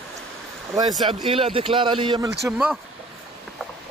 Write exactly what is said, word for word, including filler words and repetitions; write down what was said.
الرئيس عبد الاله déclara ليا من تما.